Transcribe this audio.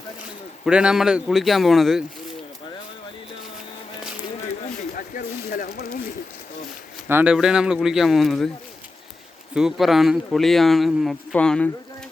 ഇവിടെയാണ് നമ്മൾ കുളിക്കാൻ പോണത്. അതുകൊണ്ട് ഇവിടെയാണ് നമ്മൾ കുളിക്കാൻ പോകുന്നത്. സൂപ്പറാണ്, പൊളിയാണ്, മപ്പാണ്.